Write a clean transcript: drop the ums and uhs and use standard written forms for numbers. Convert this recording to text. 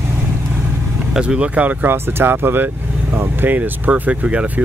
As we look out across the top of it, paint is perfect. We got a few